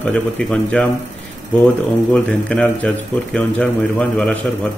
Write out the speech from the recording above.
Gajapati, Ganjam, Boudh, Angul, Dhenkanal, Jajpur, Keonjhar, Mayurbhanj, Balasore,